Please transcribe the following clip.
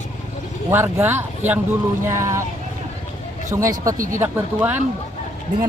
Warga yang dulunya sungai seperti tidak bertuan, dengan